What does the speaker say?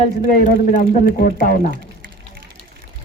ఈరోజు మీరు అందరినీ కోరుతా ఉన్నా.